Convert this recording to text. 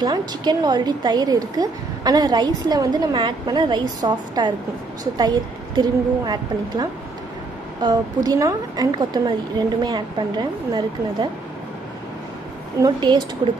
சிக்கனில் ஆல்ரெடி தயிர் இருக்குது, ஆனால் ரைஸில் வந்து நம்ம ஆட் பண்ணால் ரைஸ் சாஃப்டாக இருக்கும். ஸோ தயிர் திரும்பவும் ஆட் பண்ணிக்கலாம். புதினா அண்ட் கொத்தமல்லி ரெண்டுமே ஆட் பண்ணுறேன் நறுக்குனதை, இன்னும் டேஸ்ட் கொடுக்கும்.